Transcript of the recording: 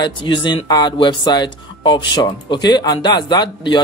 Using add website option. Okay, and that's that. You are